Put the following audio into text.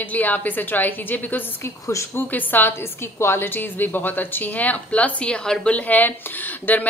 आप इसे ट्राई कीजिए because इसकी खुशबू के साथ इसकी क्वालिटीज भी बहुत अच्छी हैं। प्लस ये हर्बल है,